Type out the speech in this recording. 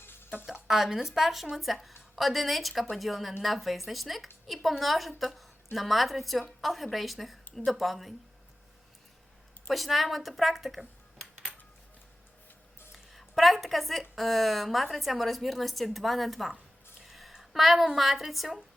Тобто а в мінус першому — це одиничка, поділена на визначник і помножито на матрицю алгебраїчних доповнень. Починаємо до практики. Практика з матрицями розмірності 2 на 2. Маємо матрицю.